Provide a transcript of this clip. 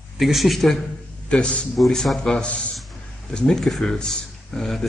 Die Geschichte des Bodhisattvas, des Mitgefühls, des